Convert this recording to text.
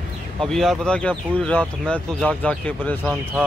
अभी यार पता क्या, पूरी रात मैं तो जाग जाग के परेशान था।